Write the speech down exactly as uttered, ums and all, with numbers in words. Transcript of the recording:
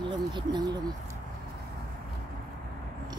ลมเห็ดนางลม